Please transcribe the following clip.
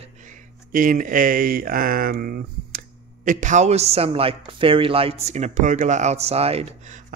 In a it powers some like fairy lights in a pergola outside.